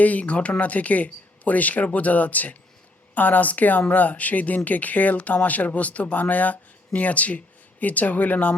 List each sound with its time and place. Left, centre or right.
0.0 s speech: left